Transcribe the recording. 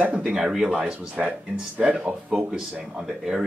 Second thing I realized was that instead of focusing on the area